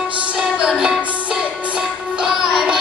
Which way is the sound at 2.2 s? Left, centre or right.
Centre.